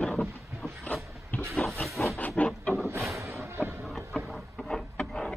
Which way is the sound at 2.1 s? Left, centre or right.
Left.